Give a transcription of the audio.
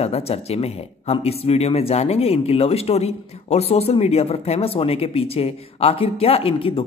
ज्यादा चर्चे में है। हम इस वीडियो में जानेंगे इनकी लव स्टोरी और सोशल मीडिया पर फेमस होने के पीछे आखिर क्या इनकी दुख।